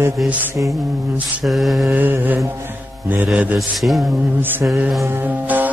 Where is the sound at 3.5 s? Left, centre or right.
Centre.